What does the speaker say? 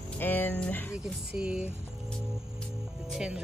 And you can see the tendrils.